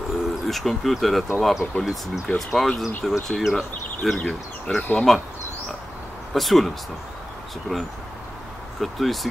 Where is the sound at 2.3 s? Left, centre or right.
Centre.